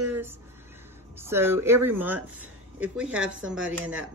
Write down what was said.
So every month, if we have somebody in that